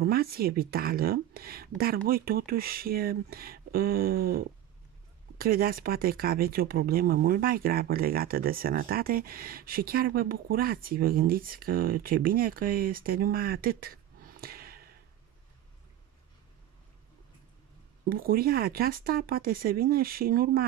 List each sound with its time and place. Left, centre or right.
0.0 s speech: right
18.0 s speech: right